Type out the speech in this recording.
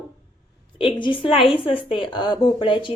एक जी स्लाईस असते भोपळ्याची.